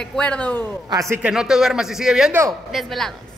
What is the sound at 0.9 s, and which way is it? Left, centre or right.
Speech, right.